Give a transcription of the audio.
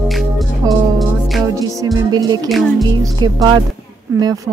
और ताऊ जी से मैं बिल लेके आऊँगी, उसके बाद मैं।